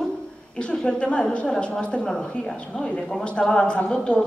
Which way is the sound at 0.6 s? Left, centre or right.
Centre.